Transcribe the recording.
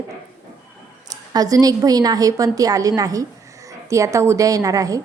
अजून एक बहीण आहे, पण ती आली नाही, ती आता उद्या येणार आहे.